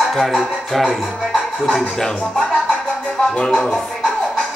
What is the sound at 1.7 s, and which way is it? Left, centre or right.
Speech, centre.